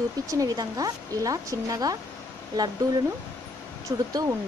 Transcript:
చూపించిన విధంగా ఇలా చిన్నగా లడ్డూలను చుడుతూ ఉండాలి.